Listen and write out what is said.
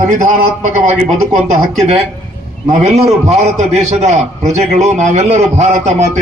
ಸಂವಿಧಾನಾತ್ಮಕವಾಗಿ ಬದುಕುವಂತ ಹಕ್ಕಿದೆ. ನಾವೆಲ್ಲರೂ ಭಾರತ ದೇಶದ ಪ್ರಜೆಗಳು, ನಾವೆಲ್ಲರೂ ಭಾರತ ಮಾತೆ.